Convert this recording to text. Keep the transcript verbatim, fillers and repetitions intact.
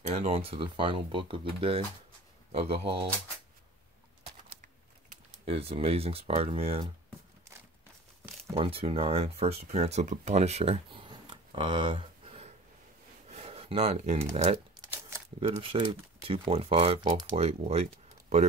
And on to the final book of the day, of the haul, is Amazing Spider-Man one two nine, first appearance of the Punisher. Uh, not in that good of shape, two point five, off-white, white, but it